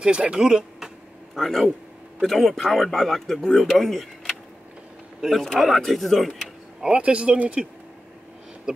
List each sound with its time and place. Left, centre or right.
0.0 s speech: centre
1.3 s a man's voice: centre
5.4 s speech: centre
6.8 s speech: right
8.7 s speech: right